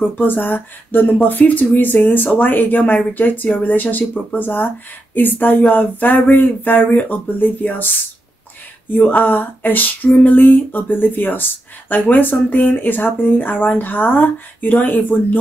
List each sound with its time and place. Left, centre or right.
0.2 s speech: left
9.2 s speech: left